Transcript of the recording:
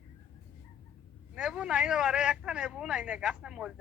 নেবু নাই রে, একটা নেবু নাই না, গাছ না মরে।